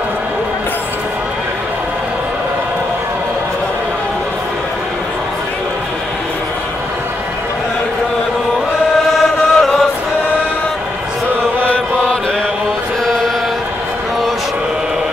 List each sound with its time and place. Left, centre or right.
9.1 s chant: centre
11.7 s mantra: left
13.0 s chant: centre